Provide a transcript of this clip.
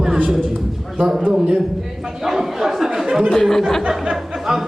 Pani siedzi. Do mnie. Do tyłu.